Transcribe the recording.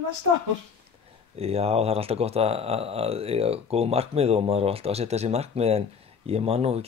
Næsta ár? Já, það er alltaf gott að eiga góð markmið og maður er alltaf að setja sér markmið, en ég man nú ekki.